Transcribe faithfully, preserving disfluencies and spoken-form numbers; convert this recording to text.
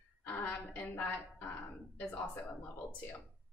Um, and that um, is also in level two.